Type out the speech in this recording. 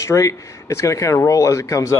Straight, it's going to kind of roll as it comes up.